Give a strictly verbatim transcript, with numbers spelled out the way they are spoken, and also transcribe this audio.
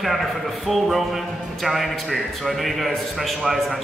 Counter for the full Roman Italian experience. So I know you guys specialize not